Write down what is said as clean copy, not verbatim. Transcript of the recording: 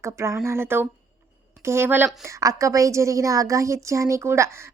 ప్రాణాలతో కేవలం అక్కపై జరిగిన అఘాయిత్యాన్ని కూడా.